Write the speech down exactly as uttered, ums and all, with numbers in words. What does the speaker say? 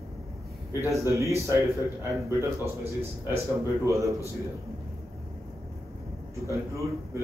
It has the least side effect and better cosmesis as compared to other procedure. To conclude,